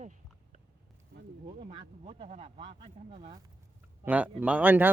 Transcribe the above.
না।